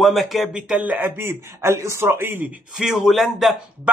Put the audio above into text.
ومكابي تل أبيب الإسرائيلي في هولندا.